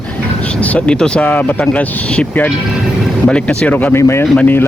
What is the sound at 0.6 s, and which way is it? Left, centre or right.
Speech, centre.